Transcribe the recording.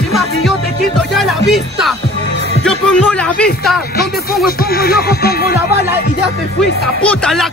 Y más si yo te quito ya la vista. Yo pongo la vista, donde pongo el ojo, pongo la bala y ya te fuiste, puta la.